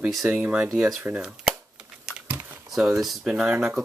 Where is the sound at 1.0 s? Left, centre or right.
Centre.